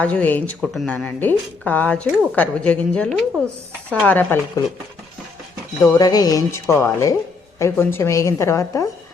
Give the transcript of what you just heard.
కాజు వేయించుకుంటున్నానండి. కాజు, కర్బూజా గింజలు, సార పలుకులు దూరగా వేయించుకోవాలి. అవి కొంచెం వేగిన తర్వాత